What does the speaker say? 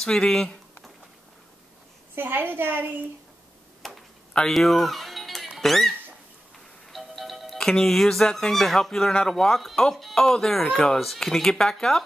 Sweetie. Say hi to Daddy. Are you there? Can you use that thing to help you learn how to walk? Oh, there it goes. Can you get back up?